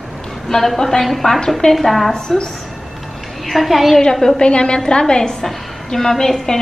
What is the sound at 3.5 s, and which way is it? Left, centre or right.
Speech, centre.